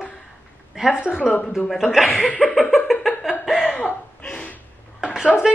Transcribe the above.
Heftig lopen doen met elkaar. Soms denk